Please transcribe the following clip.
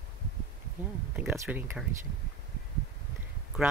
Yeah, I think that's really encouraging.